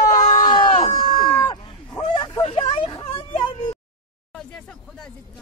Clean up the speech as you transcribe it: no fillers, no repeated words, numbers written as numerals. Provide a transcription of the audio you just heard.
خدا کجایی خالی؟